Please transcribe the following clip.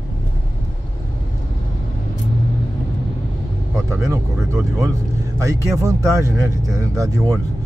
Ó, tá vendo o corredor de ônibus? Aí que é a vantagem, né, de andar de ônibus.